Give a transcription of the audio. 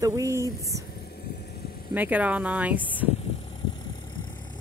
The weeds, make it all nice.